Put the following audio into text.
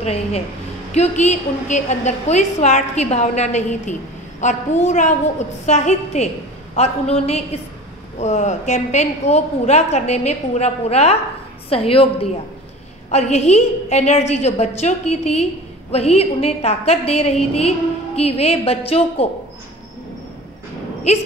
रहे हैं, क्योंकि उनके अंदर कोई स्वार्थ की भावना नहीं थी और पूरा वो उत्साहित थे और उन्होंने इस कैंपेन को पूरा करने में पूरा पूरा सहयोग दिया। और यही एनर्जी जो बच्चों की थी वही उन्हें ताकत दे रही थी कि वे बच्चों को इस।